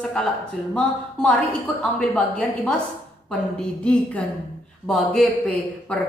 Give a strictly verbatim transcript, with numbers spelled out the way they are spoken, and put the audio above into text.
Sekalak jelma, mari ikut ambil bagian ibas pendidikan. Bage pe.